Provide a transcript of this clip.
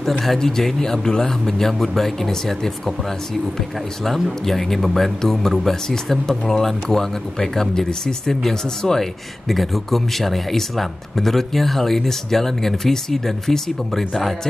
Dr. Haji Jaini Abdullah menyambut baik inisiatif Koperasi UPK Islam yang ingin membantu merubah sistem pengelolaan keuangan UPK menjadi sistem yang sesuai dengan hukum syariah Islam. Menurutnya, hal ini sejalan dengan visi dan visi pemerintah Aceh.